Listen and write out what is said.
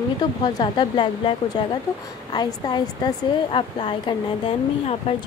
तो बहुत ज़्यादा ब्लैक ब्लैक हो जाएगा, तो आहिस्ता आहिस्ता से अप्लाई करना है। Then मैं यहाँ पर।